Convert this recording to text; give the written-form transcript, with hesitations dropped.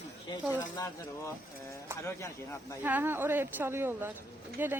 Şey çalarlardır o. Ali Hoca'nın şeyin altında. Ha, oraya hep çalıyorlar. Gelen.